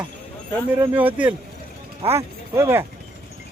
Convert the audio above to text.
कमी रमी होतील. हा, होय भया.